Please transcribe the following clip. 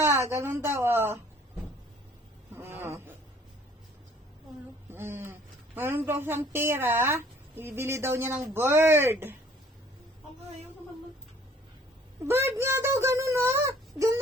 Ganun daw, oh. Meron daw siyang pera. Ibili daw niya ng bird. Ang ayaw naman. Bird nga daw, ganun, oh. Ganun.